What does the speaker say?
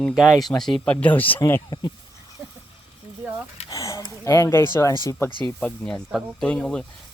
Guys, masipag daw siya ngayon. Hindi ah. Ayan guys, so ang sipag-sipag niyan. Pag tuwing